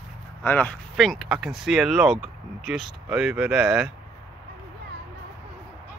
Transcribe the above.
And I think I can see a log just over there.